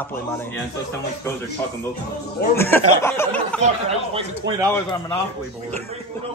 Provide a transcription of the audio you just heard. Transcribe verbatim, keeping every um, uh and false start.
Monopoly money. Yeah, until someone spills their chocolate milk on the board. Fuck, I just wasted twenty dollars on a Monopoly board.